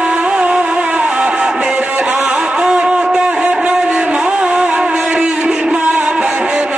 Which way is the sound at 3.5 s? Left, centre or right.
Right.